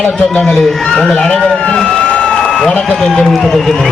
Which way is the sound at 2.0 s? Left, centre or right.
Left.